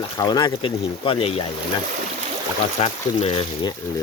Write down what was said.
เขาน่าจะเป็นหินก้อนใหญ่ๆนะ แล้วก็ซัดขึ้นมาอย่างเงี้ยเหลือ